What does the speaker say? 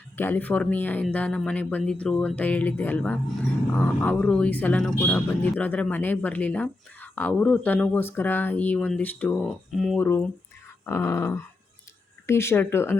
ಕ್ಯಾಲಿಫೋರ್ನಿಯಾಯಿಂದ ನಮ್ಮ ಮನೆಗೆ ಬಂದಿದ್ದರು ಅಂತ ಹೇಳಿದ್ದೆ ಅಲ್ವಾ, ಅವರು ಈ ಸಲನೂ ಕೂಡ ಬಂದಿದ್ದರು, ಆದರೆ ಮನೆಗೆ ಬರಲಿಲ್ಲ. ಅವರು ತನಗೋಸ್ಕರ ಈ ಒಂದಿಷ್ಟು 3 ಟೀ ಶರ್ಟು. ಅಂದರೆ.